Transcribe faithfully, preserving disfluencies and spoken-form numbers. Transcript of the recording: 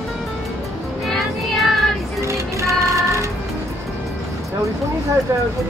안녕하세요, 리슨입니다. 자, 우리 손 인사할까요? 손.